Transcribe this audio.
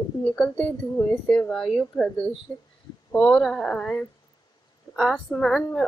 निकलते धुएं से वायु प्रदूषित हो रहा है। आसमान में।